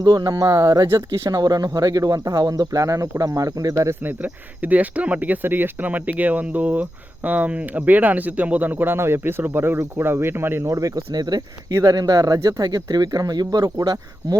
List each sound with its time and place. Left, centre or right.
0.0 s speech: right
4.0 s speech: right
10.7 s speech: right
11.1 s speech: right
11.8 s speech: right